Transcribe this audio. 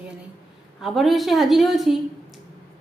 জানাই। আবারও এসে হাজির হয়েছি।